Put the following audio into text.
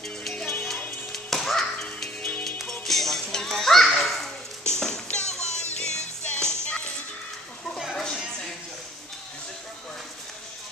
Don't turn your back, Daniel. Russian sing. Use the truck.